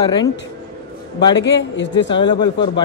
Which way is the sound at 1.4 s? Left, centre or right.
Left.